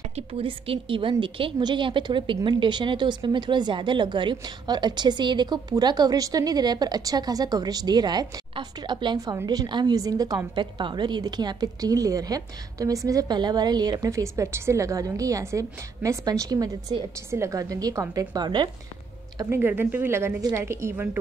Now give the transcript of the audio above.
ताकि पूरी skin even दिखे। मुझे यहाँ पे थोड़े पिगमेंटेशन है तो उसमें मैं थोड़ा ज़्यादा लगा रही हूँ और अच्छे से ये देखो पूरा कवरेज तो नहीं दे रहा है पर अच्छा खासा कवरेज दे रहा है। After applying foundation I am using the compact powder. ये देखिए यहाँ पे 3 लेयर है, तो मैं इसमें से पहला वाला लेयर अपने फेस पे अच्छे से लगा दूँगी। यहाँ से मैं स्पंज की मदद से अच्छे से लगा दूँगी कॉम्पैक्ट पाउडर। अपने गर्दन पे भी लगाने के ताकि इवन।